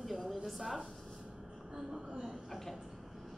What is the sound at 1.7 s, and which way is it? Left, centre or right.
Speech, right.